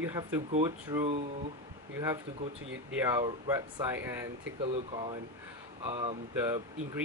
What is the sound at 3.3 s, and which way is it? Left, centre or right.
Speech, centre.